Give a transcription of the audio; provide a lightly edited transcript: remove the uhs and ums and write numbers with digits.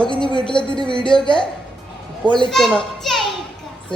നമുക്ക് ഇനി വീട്ടിലെത്തിയിട്ട് വീഡിയോ ഒക്കെ പൊളിക്കണം.